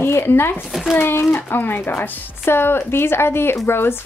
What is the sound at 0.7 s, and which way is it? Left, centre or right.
Speech, centre.